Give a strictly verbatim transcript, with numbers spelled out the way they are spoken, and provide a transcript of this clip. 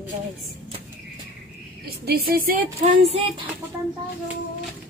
Guys. Is this is it, pansit. Hakutan tayo.